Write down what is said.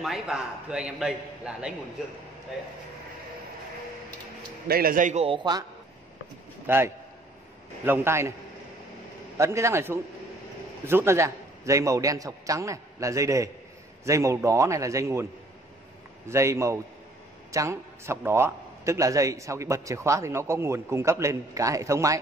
Máy và thưa anh em, đây là lấy nguồn dương. Đây là dây của ổ khóa. Đây, lồng tay này, ấn cái răng này xuống, rút nó ra. Dây màu đen sọc trắng này là dây đề, dây màu đỏ này là dây nguồn, dây màu trắng sọc đỏ tức là dây sau khi bật chìa khóa thì nó có nguồn cung cấp lên cả hệ thống máy.